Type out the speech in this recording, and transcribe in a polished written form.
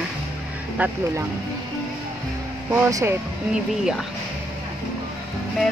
Tatlo lang. Faucet, Nivea.